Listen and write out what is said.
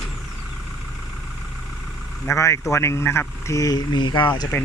แล้วก็อีกตัวหนึ่งนะครับที่มีก็จะเป็น